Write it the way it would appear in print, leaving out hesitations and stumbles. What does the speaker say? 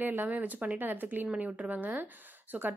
எல்லாமே வச்சு பண்ணிவிட்டு அந்த இடத்த க்ளீன் பண்ணி விட்டுருவாங்க. So cut.